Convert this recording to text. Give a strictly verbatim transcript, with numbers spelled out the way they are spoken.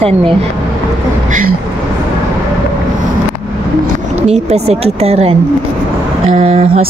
Sana. Ni persekitaran uh,.